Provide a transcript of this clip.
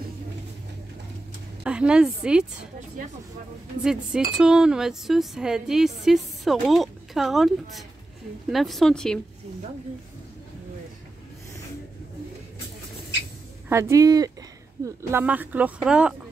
هنا الزيت، زيت الزيتون واد سوس، هادي 6 اورو 49 سنتيم. هادي la marque الأخرى.